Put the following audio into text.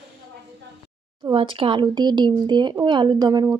তো আজকে আলু দিয়ে ডিম দিয়ে ওই আলুর দমের মতো।